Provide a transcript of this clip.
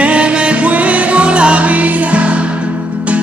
Me juego la vida.